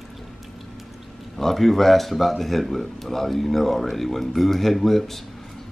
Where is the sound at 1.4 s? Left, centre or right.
Centre.